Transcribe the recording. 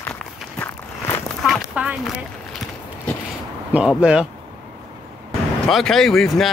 Can't find it. Not up there. Okay, we've now